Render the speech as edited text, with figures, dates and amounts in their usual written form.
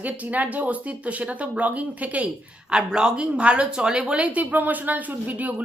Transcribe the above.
আজকে টিনার যে অস্তিত্ব সেটা তো ব্লগিং থেকেই, আর ব্লগিং ভালো চলে বলেই তুই প্রমোশনাল শ্যুট ভিডিওগুলো।